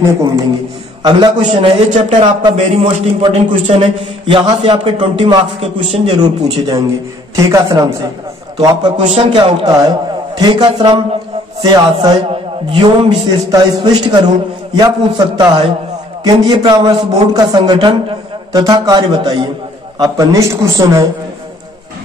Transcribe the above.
को मिलेंगे। अगला क्वेश्चन है, ये चैप्टर आपका very most important question है, यहाँ से आपके 20 मार्क्स के क्वेश्चन जरूर पूछे जाएंगे ठेका श्रम से। तो आपका क्वेश्चन क्या होता है, ठेका श्रम से आशय यौन विशेषता स्पष्ट करो, या पूछ सकता है केंद्रीय परामर्श बोर्ड का संगठन तथा कार्य बताइए। आपका नेक्स्ट क्वेश्चन है,